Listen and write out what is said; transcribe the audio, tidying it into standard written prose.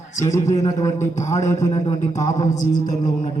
చెడిపోయినటువంటి పాడైపోయినటువంటి పాప జీవితంలో ఉన్నటువంటి.